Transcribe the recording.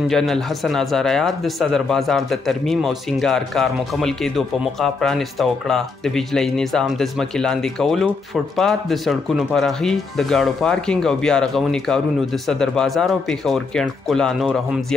جنرال حسن آزاریات د صدر بازار د ترمیم او سینګار کار مکمل کېدو په موقع پرانیسته وکړه. د بجلۍ نظام د ځمکې لاندې کولو، فوټپات، د سړکونو پراخي، د ګاډو پارکینګ او بیا رغونې کارونو د صدر بازار او پېښور کینټ ښکلا نوره هم.